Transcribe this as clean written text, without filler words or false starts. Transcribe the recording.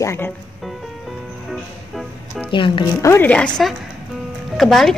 Ada yang green. Oh, Dede Asa kebalik.